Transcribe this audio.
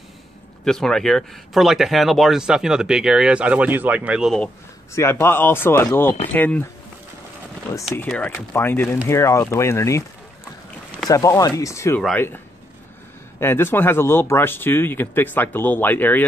This one right here for like the handlebars and stuff, you know, the big areas. I don't want to use like my little, see, I bought also a little pin. Let's see here, I can find it in here all the way underneath. So I bought one of these too, right? And this one has a little brush too. You can fix like the little light area.